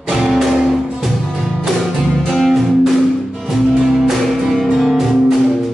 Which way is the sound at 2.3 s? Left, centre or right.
Centre.